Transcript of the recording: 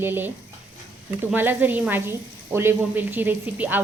आणि तुम्हाला जर ही माझी ओले बोंबीलची रेसिपी.